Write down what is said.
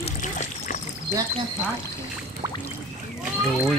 Rồi.